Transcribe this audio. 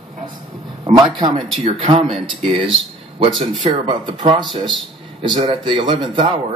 My comment to your comment is what's unfair about the process is that at the 11th hour,